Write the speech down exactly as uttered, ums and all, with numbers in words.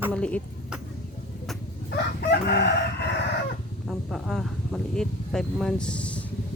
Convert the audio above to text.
Maliit. Mm. Ang paa, maliit, five months.